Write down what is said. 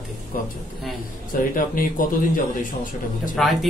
কবজাতে। হ্যাঁ। স্যার, এটা আপনি কতদিন যাবত এই সমস্যাটা ভুগছেন? প্রায়।